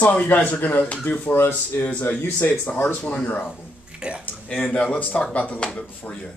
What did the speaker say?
Song you guys are going to do for us is You Say It's the hardest one on your album. Yeah. And let's talk about that a little bit before you.